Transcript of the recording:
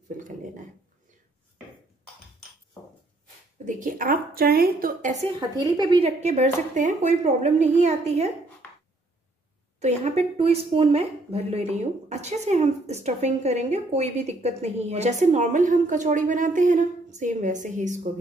Fill कर लेना है। तो देखिए, आप चाहें तो ऐसे हथेली पे भी रख के भर सकते हैं, कोई प्रॉब्लम नहीं आती है। तो यहाँ पे 2 स्पून मैं भर ले रही हूँ। अच्छे से हम स्टफिंग करेंगे, कोई भी दिक्कत नहीं है। जैसे नॉर्मल हम कचौड़ी बनाते हैं ना, सेम वैसे ही इसको भी।